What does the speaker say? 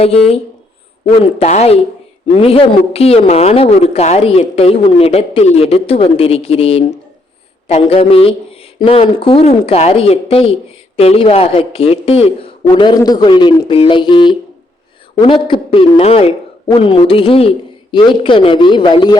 உன் தாய் மிக முக்கியமான ஒரு காரியத்தை உன்னிடத்தில் எடுத்து வந்திருக்கிறேன். தங்கமே, நான் கூறும் காரியத்தை தெளிவாக கேட்டு உணர்ந்து கொள்ளின் பிள்ளையே. உனக்கு பின்னால் உன் முதுகில் ஏற்கனவே வலியா.